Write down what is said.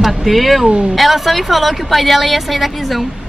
Bateu? Ela só me falou que o pai dela ia sair da prisão.